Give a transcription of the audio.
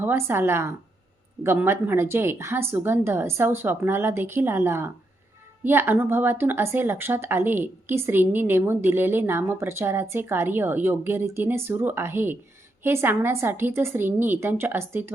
अनुभवास आला. गंमत म्हणजे हा सुगंध सौ स्वप्नाला देखील आला. या अनुभवातून असे लक्षात आले की श्रींनी नेमून दिलेले नामप्रचाराचे कार्य योग्यरीतीने सुरू आहे हे सांगण्यासाठीच श्रींनी त्यांच्या अस्तित्वात.